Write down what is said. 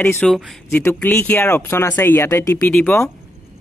দিছোঁ, যিটো click here option আছে, ইয়াতে টিপি দিব।